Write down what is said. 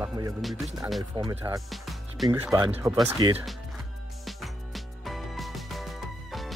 Machen wir hier einen gemütlichen Angelvormittag. Ich bin gespannt, ob was geht.